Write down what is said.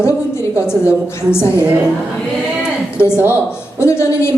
여러분들이 것 같아서 너무 감사해요. 그래서 오늘 저는 이